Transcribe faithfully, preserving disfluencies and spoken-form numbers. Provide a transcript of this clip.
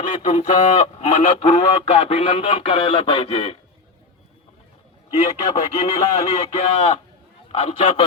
मी तुमचं मनपूर्वक अभिनंदन करायला पाहिजे की एका भगिनीला आणि एका आमच्या.